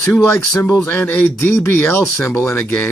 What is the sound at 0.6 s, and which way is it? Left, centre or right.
Speech, left.